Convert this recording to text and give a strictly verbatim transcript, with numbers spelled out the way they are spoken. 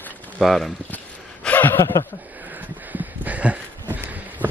Bottom.